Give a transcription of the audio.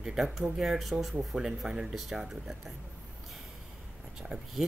Deduct हो गया at source, वो full and final discharge हो जाता है। अच्छा, अब ये।